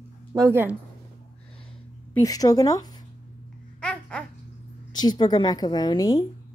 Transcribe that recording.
Logan. Beef stroganoff? Cheeseburger macaroni.